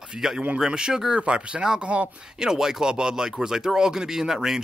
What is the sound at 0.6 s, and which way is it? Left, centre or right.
Speech, centre.